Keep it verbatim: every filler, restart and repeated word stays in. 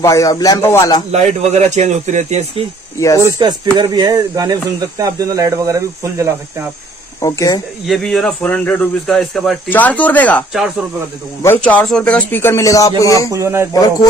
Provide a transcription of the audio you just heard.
भाई साहब लैंप वाला, लाइट वगैरह चेंज होती रहती है इसकी। Yes. और इसका स्पीकर भी है, गाने भी सुन सकते हैं आप, जो है लाइट वगैरह भी फुल जला सकते हैं आप। ओके। ये भी जो है ना four hundred rupees का। इसके बाद चार सौ रुपए का, चार सौ रुपए का दे दूंगा भाई, चार सौ रुपए का स्पीकर मिलेगा आपको। ये आपको जो है ना एक बार।